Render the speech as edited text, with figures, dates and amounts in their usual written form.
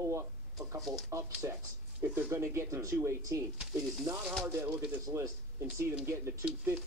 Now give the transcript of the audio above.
Up a couple upsets if they're going to get to 218. It is not hard to look at this list and see them getting to 250.